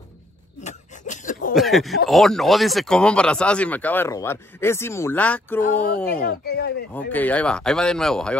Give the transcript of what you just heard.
Oh, no, dice, ¿cómo embarazada si me acaba de robar? Es simulacro. Ah, ok, ahí va de nuevo, ahí va.